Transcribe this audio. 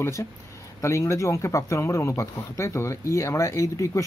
বলেছে। তাহলে ইংরেজি অঙ্কে প্রাপ্ত নম্বরের অনুপাত কত, তাই তো? তাহলে আমরা এই দুটো ইকুয়েশন।